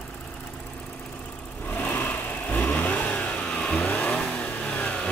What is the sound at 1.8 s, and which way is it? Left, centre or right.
Vehicle, left.